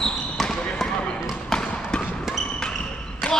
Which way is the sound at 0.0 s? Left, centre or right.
Centre.